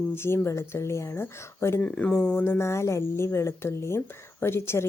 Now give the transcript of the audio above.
ഇഞ്ചിയും വെളുത്തുള്ളിയാണ്. ഒരു 3-4 അല്ലി വെളുത്തുള്ളിയും ഒരു ചെറിയ